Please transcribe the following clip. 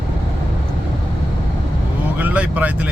ഗൂഗിളിന്റെ അഭിപ്രായത്തിൽ.